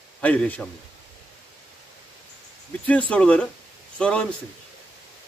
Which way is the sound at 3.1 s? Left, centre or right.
Centre.